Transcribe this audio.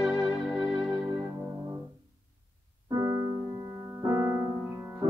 (no speech)